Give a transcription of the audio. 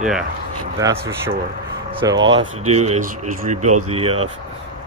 Yeah, that's for sure. So all I have to do is rebuild the